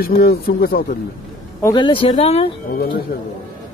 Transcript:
Million so'mga sotildi. Olganlar shu yerdami? Olganlar shu yerda.